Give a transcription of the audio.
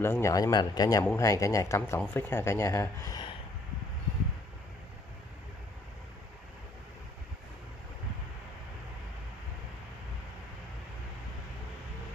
Lớn nhỏ, nhưng mà cả nhà muốn hay cả nhà cắm cổng phích ha cả nhà ha.